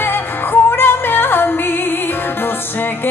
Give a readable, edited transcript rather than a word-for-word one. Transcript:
Júrame a mí, no sé qué.